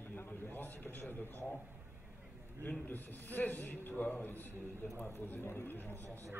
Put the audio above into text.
Le Grand Steeple-Chase de Craon, l'une de ses 16 victoires, il s'est également imposé dans le prix Janson.